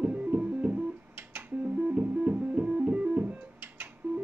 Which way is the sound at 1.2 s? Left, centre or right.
Right.